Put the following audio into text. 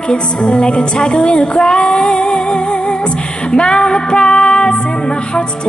Kiss like a tiger in the grass, bound the prize and my heart's.